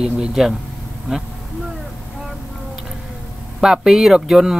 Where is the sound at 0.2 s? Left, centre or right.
Centre.